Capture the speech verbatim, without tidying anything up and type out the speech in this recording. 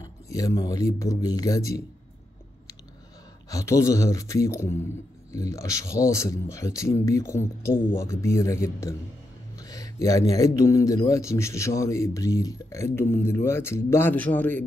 يا مواليد برج الجدي هتظهر فيكم للأشخاص المحيطين بيكم قوة كبيرة جدا. يعني عدوا من دلوقتي مش لشهر إبريل، عدوا من دلوقتي لبعد شهر.